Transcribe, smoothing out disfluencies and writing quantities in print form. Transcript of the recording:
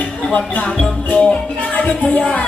วัดกลางลำโพอยุธยา